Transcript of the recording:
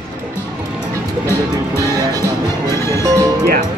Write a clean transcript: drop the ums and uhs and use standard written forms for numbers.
Yeah.